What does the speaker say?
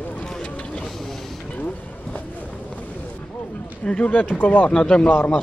Injur de tuko vaxtna dım larma.